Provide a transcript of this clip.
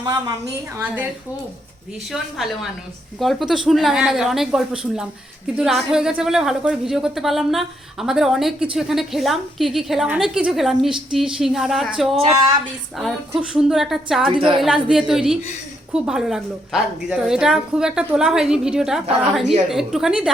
মা মাম্মি আমাদের খুব ভীষণ ভালো মানুষ। গল্প তো শুনলাম, এনাদের অনেক গল্প শুনলাম, কিন্তু রাত হয়ে গেছে বলে ভালো করে ভিডিও করতে পারলাম না। আমাদের অনেক কিছু এখানে খেলাম, কি কি খেলাম, অনেক কিছু খেলাম, মিষ্টি, সিঙ্গারা, চপ, চা, বিস্কুট। আর খুব সুন্দর একটা চা দিল এলাচ দিয়ে তৈরি, খুব ভালো লাগলো। তো এটা খুব একটা তোলা হয়নি, ভিডিওটা করা হয়নি, একটুখানি।